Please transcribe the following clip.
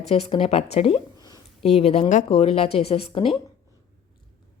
చేసుకునే పచ్చడి ఈ విధంగా కూరలా చేసేసుకుని.